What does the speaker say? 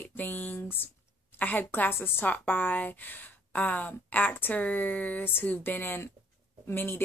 Things. I had classes taught by actors who've been in many